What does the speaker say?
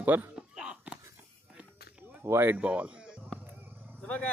पर wide ball.